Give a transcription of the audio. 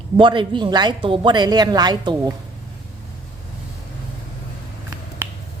บ่ได้วิ่งหลายตัว บ่ได้แล่นหลายตัว